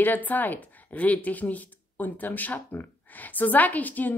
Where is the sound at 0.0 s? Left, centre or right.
Left.